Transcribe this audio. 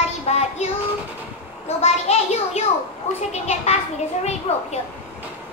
But you. Nobody. Hey, you. Who can get past me? There's a red rope here.